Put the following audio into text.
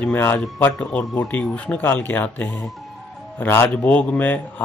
में आज पट और गोटी उष्णकाल के आते हैं। राजभोग में